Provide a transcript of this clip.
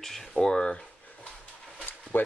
Or wet.